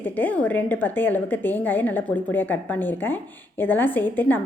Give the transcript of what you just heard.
ஒரு 2 பத்தை அளவுக்கு தேங்காயை நல்லா பொடி பொடியாக கட் பண்ணியிருக்கேன். இதெல்லாம் சேர்த்து நம்ம.